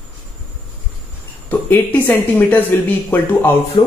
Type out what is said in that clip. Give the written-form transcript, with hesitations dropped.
तो 80 centimetres will be equal to outflow.